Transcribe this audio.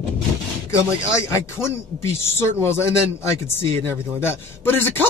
I'm like, I couldn't be certain what I was, and then I could see it and everything like that. But there's a couple.